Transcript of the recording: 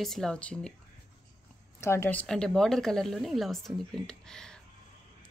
ఇలా వచ్చింది కాంట్రాస్ట్, అంటే బార్డర్ కలర్లోనే ఇలా వస్తుంది ప్రింట్.